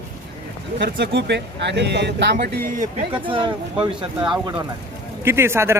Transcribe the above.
खर्च खूप आहे आणि तांबटी हे पिकच भविष्यात अवघड होणार. किती साधारण?